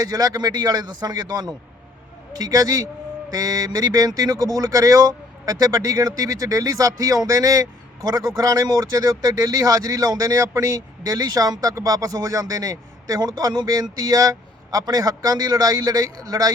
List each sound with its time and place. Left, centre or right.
0.0 s a man's voice: right